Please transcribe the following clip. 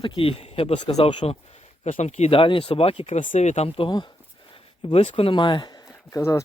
Такий, я би сказав, що там такі ідеальні собаки, красиві, там того і близько немає. Зараз.